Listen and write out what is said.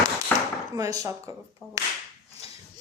Моя шапка впала.